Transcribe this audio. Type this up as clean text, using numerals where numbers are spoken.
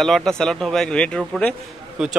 সালোয়ারটা হবে এক রেডের উপরে, খুব।